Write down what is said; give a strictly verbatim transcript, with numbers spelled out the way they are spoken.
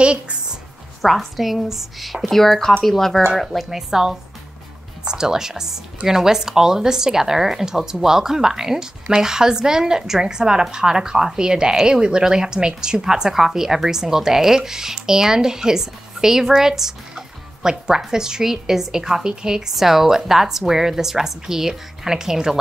Cakes, frostings. If you are a coffee lover like myself, it's delicious. You're gonna whisk all of this together until it's well combined. My husband drinks about a pot of coffee a day. We literally have to make two pots of coffee every single day. And his favorite like breakfast treat is a coffee cake. So that's where this recipe kind of came to life.